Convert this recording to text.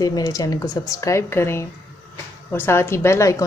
मेरे चैनल को सब्सक्राइब करें और साथ ही बेल आइकॉन।